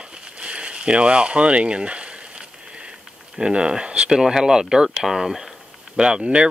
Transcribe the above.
You know, out hunting and had a lot of dirt time, but I've never